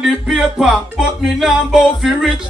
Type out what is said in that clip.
The paper, but me nah bout fi rich.